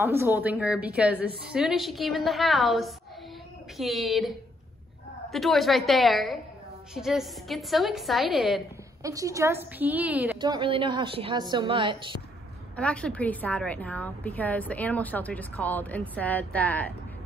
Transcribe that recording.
Mom's holding her because as soon as she came in the house, peed. The door's right there. She just gets so excited and she just peed. Don't really know how she has so much. I'm actually pretty sad right now because the animal shelter just called and said that